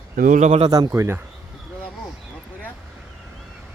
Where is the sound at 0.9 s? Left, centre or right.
Right.